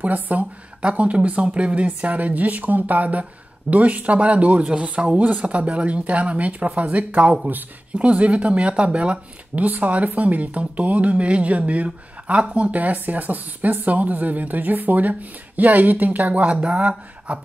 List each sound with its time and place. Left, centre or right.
0.0 s speech: right
12.7 s speech: right